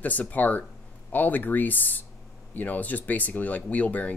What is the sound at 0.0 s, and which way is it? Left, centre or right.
Speech, left.